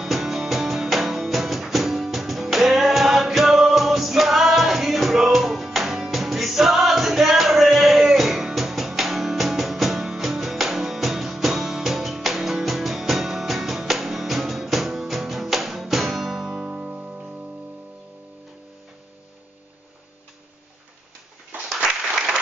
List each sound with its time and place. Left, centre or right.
0.0 s music: centre
16.6 s music: right
21.7 s applause: centre